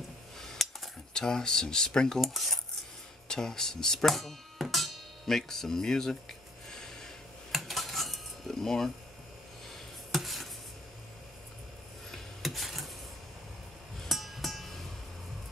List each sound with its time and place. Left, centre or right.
0.4 s a sound: centre
1.1 s speech: centre
2.1 s cutlery: centre
3.3 s speech: centre
7.5 s typewriter: centre
9.7 s a sound: centre
12.4 s cutlery: centre
14.0 s music: centre